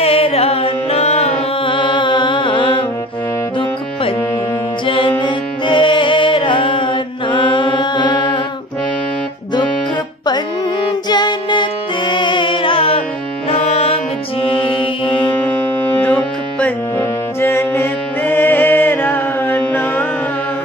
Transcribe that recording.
तेरा नाम, दुख भंजन तेरा नाम, दुख भंजन तेरा नाम जी, दुख भंजन तेरा नाम।